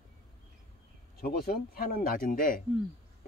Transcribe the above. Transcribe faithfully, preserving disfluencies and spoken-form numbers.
저것은 산은 낮은데 음.